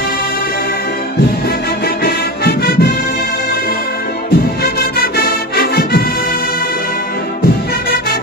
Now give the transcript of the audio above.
(no speech)